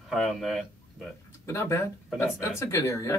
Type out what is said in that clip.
High on that, but not bad. That's a good area.